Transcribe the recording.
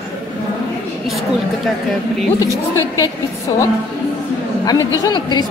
И сколько такая прелесть? Уточка стоит 5500, а медвежонок 3.